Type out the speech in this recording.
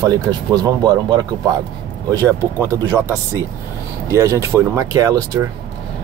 Falei com a esposa, vambora, vambora que eu pago. Hoje é por conta do JC. E a gente foi no McAllister.